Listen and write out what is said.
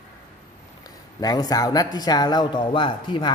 นางสาวณัฐธิชาเล่าต่อว่าที่ผ่